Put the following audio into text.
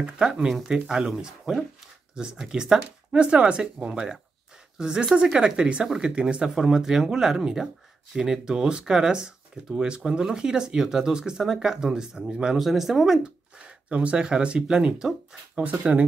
Exactamente a lo mismo. Bueno, entonces aquí está nuestra base bomba de agua. Entonces esta se caracteriza porque tiene esta forma triangular, mira, tiene dos caras que tú ves cuando lo giras y otras dos que están acá donde están mis manos en este momento. Vamos a dejar así planito. Vamos a tener en